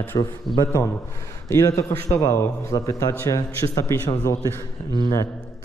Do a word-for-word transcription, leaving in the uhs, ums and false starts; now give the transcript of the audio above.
Betonu. Ile to kosztowało? Zapytacie. trzysta pięćdziesiąt złotych netto.